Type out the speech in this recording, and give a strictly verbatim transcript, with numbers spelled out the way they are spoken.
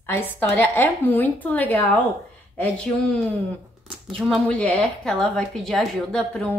A história é muito legal. É de um de uma mulher que ela vai pedir ajuda para um.